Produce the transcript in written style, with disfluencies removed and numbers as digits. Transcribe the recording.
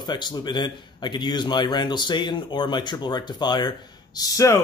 Effects loop in it. I could use my Randall Satan or my triple rectifier. So